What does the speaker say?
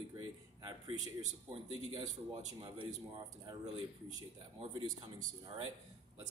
Great, and I appreciate your support, and thank you guys for watching my videos more often. I really appreciate that. More videos coming soon, all right? Let's